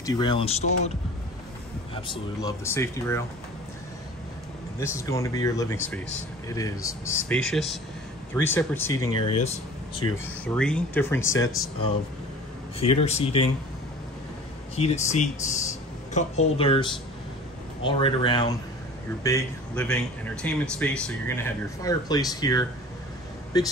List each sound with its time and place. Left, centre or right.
0.0 s speech: centre
2.0 s speech: centre
4.7 s speech: centre
12.9 s speech: centre
14.8 s speech: left